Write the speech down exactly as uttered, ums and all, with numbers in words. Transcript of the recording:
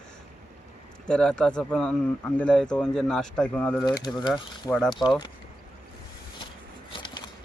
तर आताच आपण आणलेला आहे तो म्हणजे नाश्ता घेऊन आलेलो आहे. हे बघा, वडापाव.